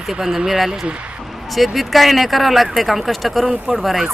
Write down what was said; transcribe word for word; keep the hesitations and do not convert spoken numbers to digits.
ते पण मिळालेच नाही. शेतबीत काही नाही, करावं लागतंय काम, कष्ट करून पोट भरायचं.